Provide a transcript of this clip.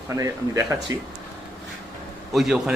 ওখানে আমি দেখাচ্ছি, ওই যে ওখানে।